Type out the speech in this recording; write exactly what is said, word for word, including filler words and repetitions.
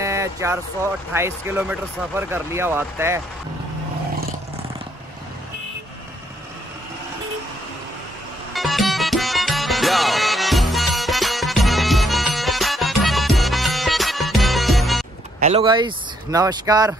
चार सौ अट्ठाईस किलोमीटर सफ़र कर लिया हुआ है। हेलो गाइस, नमस्कार।